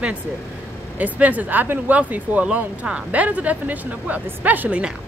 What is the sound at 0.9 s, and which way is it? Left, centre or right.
Speech, right.